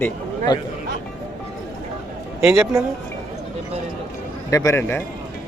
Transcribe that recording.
Okay. ఏం చెప్పినారు? 72.